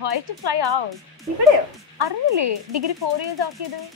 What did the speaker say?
I to fly out. ഇവിടെയോ? അറിഞ്ഞില്ലേ degree 4 years ആക്കിയത്?